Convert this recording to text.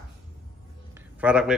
Và đặc biệt.